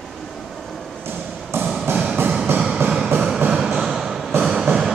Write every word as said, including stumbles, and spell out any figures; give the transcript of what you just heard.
(no speech)